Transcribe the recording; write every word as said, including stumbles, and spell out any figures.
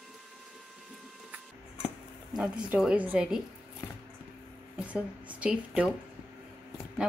Now this dough is ready. It's a stiff dough. Now